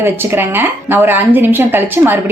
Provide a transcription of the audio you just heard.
வச்சுக்கிறேங்க. நான் ஒரு 5 நிமிஷம் கழிச்சு மறுபடியும்